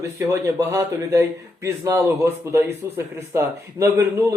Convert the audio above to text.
Сьогодні багато людей пізнало Господа Ісуса Христа, навернуло.